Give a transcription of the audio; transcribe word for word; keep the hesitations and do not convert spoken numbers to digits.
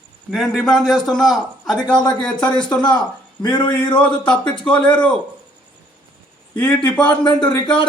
నేను డిమాండ్ చేస్తున్నా, అధికారులకు హెచ్చరిస్తున్నా, మీరు ఈరోజు తప్పించుకోలేరు. ఈ డిపార్ట్మెంట్ రికార్డ్.